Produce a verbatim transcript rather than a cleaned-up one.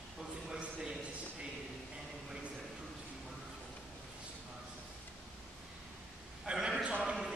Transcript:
Both in ways that they anticipated and in ways that proved to be wonderful, wonderful surprises. I remember talking with